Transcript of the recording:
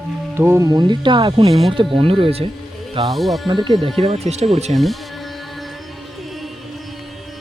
তো মন্দিরটা এখন এই মুহূর্তে বন্ধ রয়েছে, তাও আপনাদেরকে দেখিয়ে দেওয়ার চেষ্টা করছি আমি।